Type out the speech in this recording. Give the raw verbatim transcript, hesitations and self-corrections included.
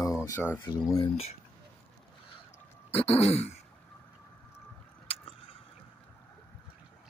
Oh, sorry for the wind.